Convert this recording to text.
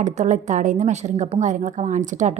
അടുത്തുള്ള ഇത്താടയിൽ നിന്ന് മെഷറിംഗ് കപ്പും കാര്യങ്ങളൊക്കെ വാങ്ങിച്ചിട്ടാട്ടോ.